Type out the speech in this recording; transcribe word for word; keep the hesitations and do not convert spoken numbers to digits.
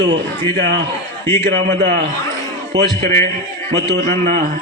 ಈಗ ಈ ಗ್ರಾಮದ ಪೋಷಕರೇ ಮತ್ತು ನನ್ನ.